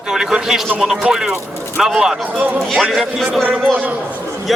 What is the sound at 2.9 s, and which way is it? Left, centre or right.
Speech, centre.